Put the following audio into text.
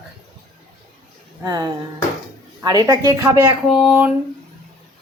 হ্যাঁ, আর এটা কে খাবে এখন?